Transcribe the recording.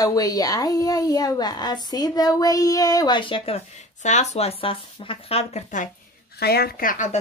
Weeye ayayaba sida weeye, waa sheekada saas, waa saas. Maxaa ka qaadi kartaa khayaarka cadda?